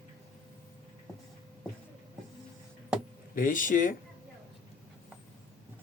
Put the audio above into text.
48။